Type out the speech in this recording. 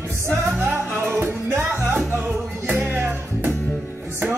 So, no, yeah. 'Cause you're